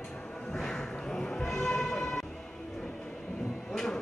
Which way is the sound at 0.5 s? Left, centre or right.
Centre.